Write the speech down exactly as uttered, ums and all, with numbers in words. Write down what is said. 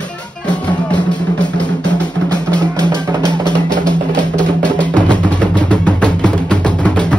(no speech)